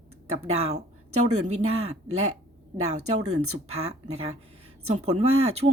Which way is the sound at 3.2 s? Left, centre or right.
Right.